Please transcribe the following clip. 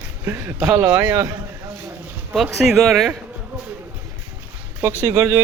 હાલો, અહીંયા પક્ષી ઘર હે, પક્ષી ઘર જોઈ.